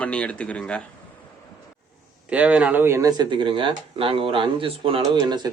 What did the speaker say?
பண்ணி எடுத்துக்கிறோங்க. தேவையான அளவு எண்ணெய் சேர்த்துக்கிறோங்க. நாங்கள் ஒரு 5 ஸ்பூன் அளவு எண்ணெய்.